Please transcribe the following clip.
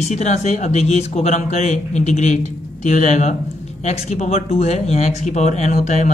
इसी तरह से अब देखिए इसको अगर हम करें इंटीग्रेट तो ये हो जाएगा x की पावर 2 है, यहाँ x की पावर n होता है।